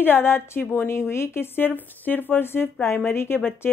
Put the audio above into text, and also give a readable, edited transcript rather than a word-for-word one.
ज़्यादा अच्छी बोनी हुई कि सिर्फ और सिर्फ प्राइमरी के बच्चे।